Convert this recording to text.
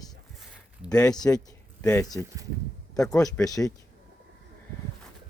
10 10. Також пишіть.